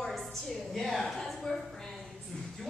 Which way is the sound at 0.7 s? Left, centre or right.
Centre.